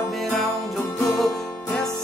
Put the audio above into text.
Saber aonde eu tô.